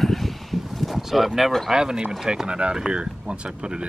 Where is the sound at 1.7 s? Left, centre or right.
Centre.